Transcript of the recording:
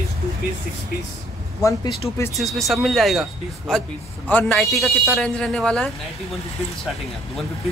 2 piece, 6 piece, 1 piece, 2 piece, 6 piece सब मिल जाएगा। और नाइटी का कितना रेंज रहने वाला है? नाइटी 150 से स्टार्टिंग है, 150।